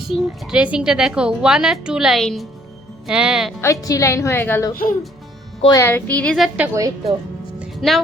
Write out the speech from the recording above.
ট্রেসিংটা দেখো, 1 আর 2 লাইন। হ্যাঁ, ওই 3 লাইন হয়ে গেল। কই আর ইরেজারটা কই তো? নাও।